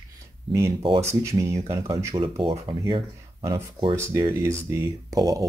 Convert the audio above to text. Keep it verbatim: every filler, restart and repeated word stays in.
Main power switch, meaning you can control the power from here. And of course there is the power.